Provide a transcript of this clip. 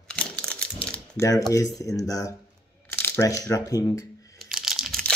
There it is in the fresh wrapping.